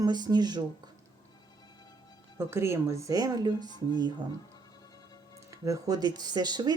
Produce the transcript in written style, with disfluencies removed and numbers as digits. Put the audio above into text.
Сніжок. Покриємо землю снігом. Виходить все швидко.